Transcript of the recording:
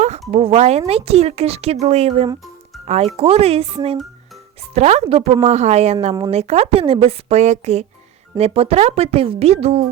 Буває не тільки шкідливим, а й корисним. Страх допомагає нам уникати небезпеки, не потрапити в біду.